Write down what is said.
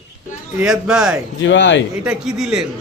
রিয়াদ ভাই। জি ভাই। এটা কি দিলেন?